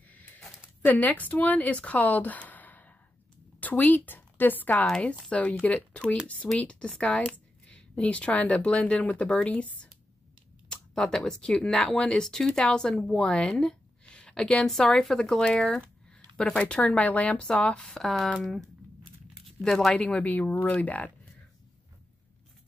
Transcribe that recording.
The next one is called Tweet Disguise. So you get it, Tweet, Sweet Disguise. And he's trying to blend in with the birdies. Thought that was cute. And that one is 2001. Again, sorry for the glare, but if I turned my lamps off, the lighting would be really bad.